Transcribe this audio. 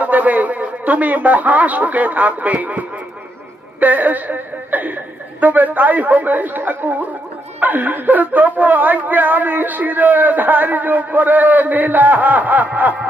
দেবে, তুমি মহাসুখে থাকবে। বেশ, তবে তাই হবে ঠাকুর। তবু আজকে আমি শিরে ধার্য করে নিলাম।